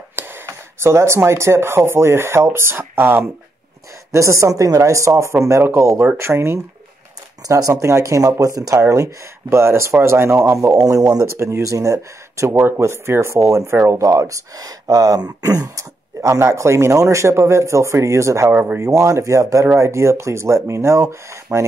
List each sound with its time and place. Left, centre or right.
0.1 s a sound: right
0.5 s speech: right
4.1 s speech: right
7.4 s speech: right
11.3 s speech: right
12.5 s speech: right
13.7 s speech: right
14.0 s speech: right
15.7 s speech: right
18.5 s speech: right
18.8 s speech: right